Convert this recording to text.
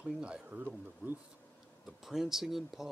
I heard on the roof, the prancing and